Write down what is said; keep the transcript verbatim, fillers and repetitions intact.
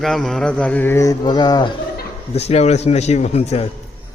बघा, महाराज आलेले आहेत बघा. दुसऱ्या वेळेस नशीब आमचं.